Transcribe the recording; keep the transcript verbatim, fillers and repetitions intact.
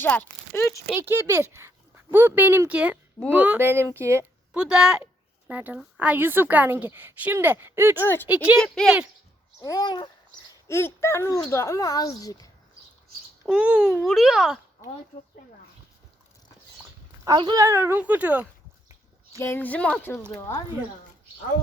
Üç, iki, bir. Bu benimki. Bu, benimki. Bu da nerede lan? Ha, Yusuf Kağan'ınki. Şimdi üç, iki, bir. İlkten vurdu ama azıcık. Uuu, vuruyor. Ama çok fena. Arkadaşlar çok kötü. Genzim açıldı var ya.